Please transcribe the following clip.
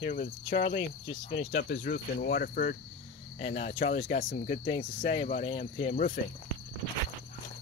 Here with Charlie, just finished up his roof in Waterford, and Charlie's got some good things to say about AMPM Roofing.